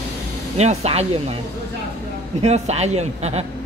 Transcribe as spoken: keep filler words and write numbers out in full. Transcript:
你要傻眼吗？你要傻眼吗？